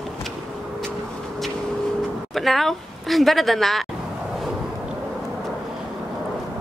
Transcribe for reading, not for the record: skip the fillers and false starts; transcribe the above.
But now, I'm better than that.